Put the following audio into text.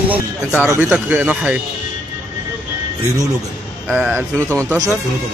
انت عربيتك نوعها إيه؟ رينو لوجان. 2018. 2018.